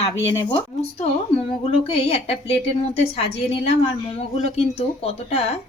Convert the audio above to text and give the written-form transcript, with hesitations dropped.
নামিয়ে নেব। সমস্ত মোমোগুলোকেই একটা প্লেটের মধ্যে সাজিয়ে নিলাম। আর মোমোগুলো কিন্তু কতটা